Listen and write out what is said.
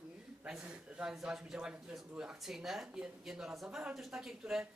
Realizowaliśmy działania, które były akcyjne, jednorazowe, ale też takie, które